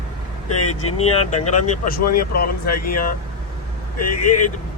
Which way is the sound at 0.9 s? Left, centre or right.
Centre.